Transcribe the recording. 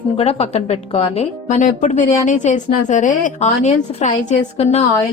కూడా పక్కన పెట్టుకోవాలి. మనం ఎప్పుడు బిర్యానీ చేసినా సరే ఆనియన్స్ ఫ్రై చేసుకున్న ఆయిల్.